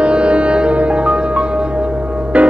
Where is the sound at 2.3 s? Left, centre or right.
Right.